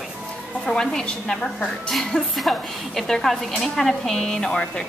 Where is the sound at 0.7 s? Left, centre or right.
Centre.